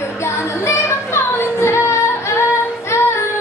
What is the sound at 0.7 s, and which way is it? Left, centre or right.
Female singing, left.